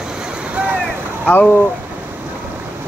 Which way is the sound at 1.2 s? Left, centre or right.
Centre.